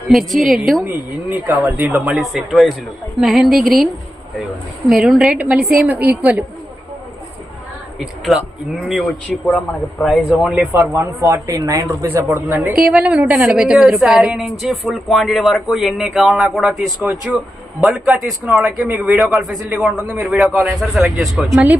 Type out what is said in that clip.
మిర్చి రెడ్. ఎన్ని ఎన్ని కావాలి దీంట్లో మళ్ళీ సెట్ వైజ్లు. మెహందీ గ్రీన్. ఇదిగోండి. మెరూన్ రెడ్, మళ్ళీ సేమ్ ఈక్వల్. ఇట్లా ఇన్ని వచ్చి కూడా మనకి price only for ₹149 పడుతుందండి. కేవలం 149 రూపాయలు. శారీ నుంచి ఫుల్ క్వాంటిటీ వరకు ఎన్ని కావాలన్నా కూడా తీసుకోవచ్చు. బల్క్ గా తీసుకున్న వాళ్ళకి మీకు video call facility కూడా ఉంటుంది. మీరు వీడియో కాల్ అయినా సరే సెలెక్ట్ చేసుకోవచ్చు. మళ్ళీ.